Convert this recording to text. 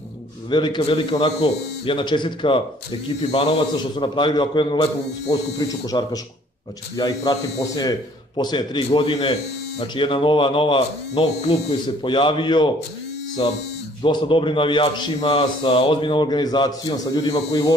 Velika, velika onako jedna čestitka ekipi Banovaca što su napravili ovako jednu lepu sportsku priču košarkašku. Znači, ja ih pratim posljednje 3 godine, znači jedna nov klub koji se pojavio sa dosta dobrim navijačima, sa ozbiljnom organizacijom, sa ljudima koji vole.